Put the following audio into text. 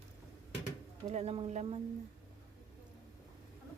Wala namang laman na.